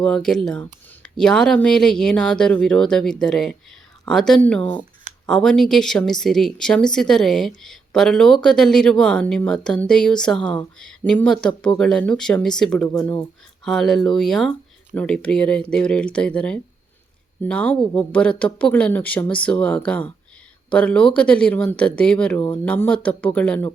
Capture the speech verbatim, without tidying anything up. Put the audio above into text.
ಯಾರ ಮೇಲೆ ಏನಾದರೂ ವಿರೋಧವಿದ್ದರೆ ಅದನ್ನು ಅವನಿಗೆ ಕ್ಷಮಿಸಿರಿ. ಕ್ಷಮಿಸಿದರೆ ಪರಲೋಕದಲ್ಲಿರುವ ನಿಮ್ಮ ತಂದೆಯೂ ಸಹ ನಿಮ್ಮ ತಪ್ಪುಗಳನ್ನು ಕ್ಷಮಿಸಿಬಿಡುವನು. ಹಾಲೆಲೂಯಾ. ನೋಡಿ ಪ್ರಿಯರೇ, ದೇವರು ಹೇಳ್ತಾ ಇದ್ದಾರೆ, ನಾವು ಒಬ್ಬರ ತಪ್ಪುಗಳನ್ನು ಕ್ಷಮಿಸುವಾಗ ಪರಲೋಕದಲ್ಲಿರುವಂಥ ದೇವರು ನಮ್ಮ ತಪ್ಪುಗಳನ್ನು.